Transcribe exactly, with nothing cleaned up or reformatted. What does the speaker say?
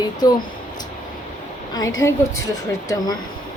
এই তো আইঠাই করছিল শরীরটা আমার।